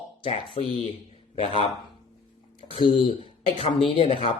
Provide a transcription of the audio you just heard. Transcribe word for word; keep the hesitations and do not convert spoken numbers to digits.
แจกฟรีนะครับ คือไอ้คำนี้เนี่ยนะครับ